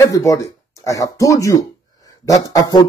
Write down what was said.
Everybody, I have told you that.